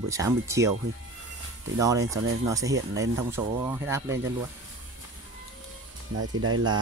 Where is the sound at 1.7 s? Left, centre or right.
Centre.